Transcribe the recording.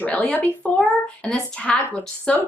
Australia before, and this tag looked so